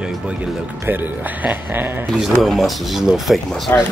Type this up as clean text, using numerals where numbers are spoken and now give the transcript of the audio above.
Yo, your boy get a little competitive. These little muscles, these little fake muscles. All right,